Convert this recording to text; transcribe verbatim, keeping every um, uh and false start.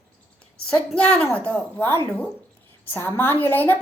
స్వజ్ఞానముతో వాళ్ళు సామాన్యులైన.